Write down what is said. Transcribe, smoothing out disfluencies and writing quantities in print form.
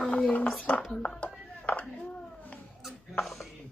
Ellerimizi yapalım.